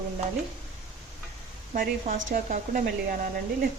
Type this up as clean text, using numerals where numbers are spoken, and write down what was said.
ఉండాలి. మరీ ఫాస్ట్గా కాకుండా మెల్లిగా అనాలండి, లేకపోతే.